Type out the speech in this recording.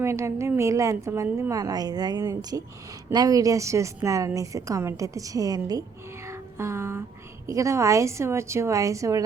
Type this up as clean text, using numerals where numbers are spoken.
ఏంటంటే మీలో ఎంతమంది మన వైజాగ్ నుంచి నా వీడియోస్ చూస్తున్నారనేసి కామెంట్ అయితే చేయండి. ఇక్కడ వాయిస్ ఇవ్వచ్చు, వాయిస్.